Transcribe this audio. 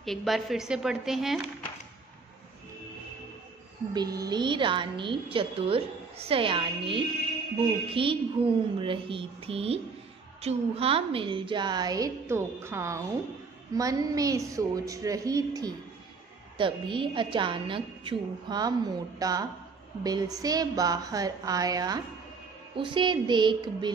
एक बार फिर से पढ़ते हैं। बिल्ली रानी चतुर सयानी भूखी घूम रही थी, चूहा मिल जाए तो खाऊं मन में सोच रही थी। तभी अचानक चूहा मोटा बिल से बाहर आया, उसे देख।